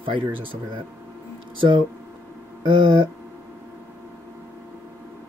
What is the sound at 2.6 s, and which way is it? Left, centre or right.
Speech, right.